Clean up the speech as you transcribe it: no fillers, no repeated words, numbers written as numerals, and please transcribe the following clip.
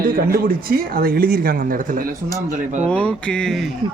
கண்டுபிடிச்சி அதை எழுதியிருக்காங்க அந்த இடத்துல. சுண்ணாம்பு துறை. ஓகே.